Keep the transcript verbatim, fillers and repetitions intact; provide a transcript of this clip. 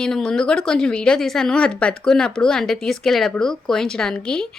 నేను ముందు కూడా కొంచెం వీడియో తీసాను అది బతుకున్నప్పుడు, అంటే తీసుకెళ్ళేటప్పుడు కోయించడానికి.